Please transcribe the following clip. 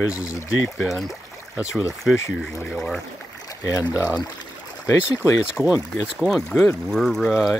Is the deep end. That's where the fish usually are. And basically it's going good. We're